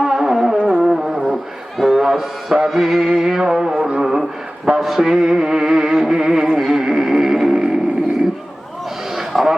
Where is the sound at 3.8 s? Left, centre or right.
Right.